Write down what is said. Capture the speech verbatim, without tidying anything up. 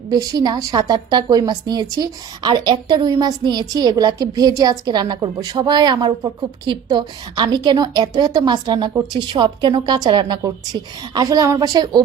বেশি না, সাত আটটা কই মাছ নিয়েছি আর একটা রুই মাছ নিয়েছি। এগুলাকে ভেজে আজকে রান্না করব। সবাই আমার উপর খুব ক্ষিপ্ত, আমি কেন এত এত মাছ রান্না করছি, সব কেন কাঁচা রান্না করছি। আসলে আমার বাসায়।